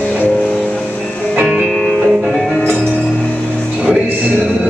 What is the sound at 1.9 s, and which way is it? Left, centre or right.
Music, centre.